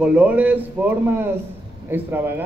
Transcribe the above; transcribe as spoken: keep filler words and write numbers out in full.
Colores, formas extravagantes.